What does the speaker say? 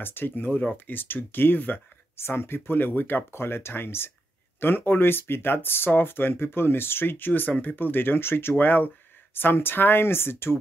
Must take note of is to give some people a wake-up call at times. Don't always be that soft when people mistreat you. Some people, they don't treat you well. Sometimes to